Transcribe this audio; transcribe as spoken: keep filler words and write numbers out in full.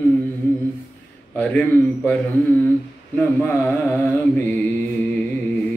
హరిం పరం నమామి.